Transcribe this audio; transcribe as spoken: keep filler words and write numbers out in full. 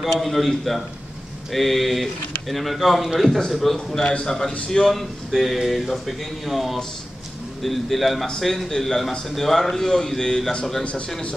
Mercado minorista. Eh, en el mercado minorista se produjo una desaparición de los pequeños, del, del almacén, del almacén de barrio y de las organizaciones.